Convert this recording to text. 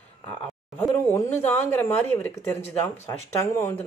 அவரும் ஒண்ணுதாங்கிற மாதிரி அவருக்கு தெரிஞ்சுதான் சாஷ்டாங்கமா வந்து.